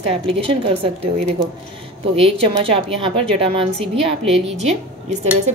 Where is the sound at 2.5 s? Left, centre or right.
Right.